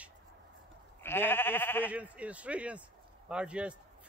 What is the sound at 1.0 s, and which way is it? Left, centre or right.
Speech, centre.